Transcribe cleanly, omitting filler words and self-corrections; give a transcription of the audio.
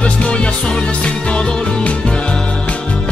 Estoy a solas en todo lugar.